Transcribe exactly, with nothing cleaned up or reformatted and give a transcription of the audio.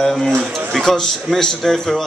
Um, because Mister Dave.